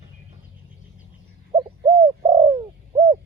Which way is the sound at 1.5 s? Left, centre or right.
Centre.